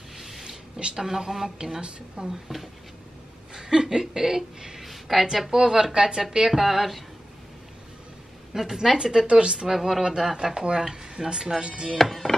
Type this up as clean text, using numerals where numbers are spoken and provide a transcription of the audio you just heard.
Я что, много муки насыпала. Катя повар, Катя пекарь. Ну, это, знаете, это тоже своего рода такое наслаждение.